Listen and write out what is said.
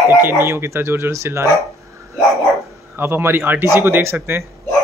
देखिए नियो कितना जोर जोर से चिल्ला रहा है। आप हमारी आरटीसी को देख सकते हैं।